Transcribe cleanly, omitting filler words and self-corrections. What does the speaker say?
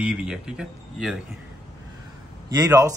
दी हुई है, ठीक है। ये देखें, यही राव।